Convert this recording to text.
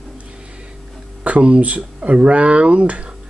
Comes around.